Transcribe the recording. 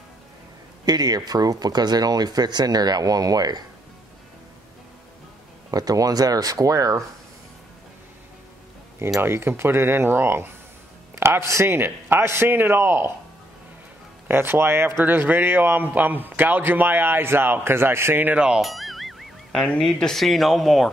idiot proof because it only fits in there that one way. But the ones that are square, you know, you can put it in wrong. I've seen it. I've seen it all. That's why after this video, I'm gouging my eyes out, because I've seen it all. I need to see no more.